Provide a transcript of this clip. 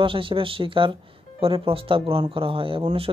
ভাষা হিসেবে স্বীকার করে প্রস্তাব গ্রহণ করা হয় এবং 1900।